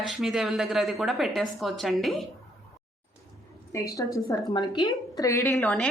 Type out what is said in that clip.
లక్ష్మీదేవుల దగ్గర అది కూడా పెట్టేసుకోవచ్చండి. నెక్స్ట్ వచ్చేసరికి మనకి 3Dలోనే.